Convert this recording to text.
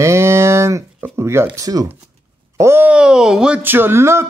And oh, we got two. Oh, what you look.